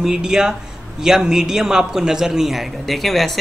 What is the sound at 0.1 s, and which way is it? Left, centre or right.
A man's voice, centre.